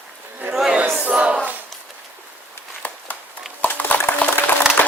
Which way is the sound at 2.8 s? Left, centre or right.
Left.